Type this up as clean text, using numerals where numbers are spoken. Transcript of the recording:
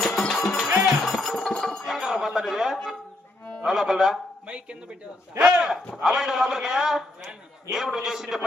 ఎక్కడ పోతాడు? లోపలరా. మైక్ కింద పెట్టేది. అవైన లోపలికి. ఏమి నువ్వు చేసింది?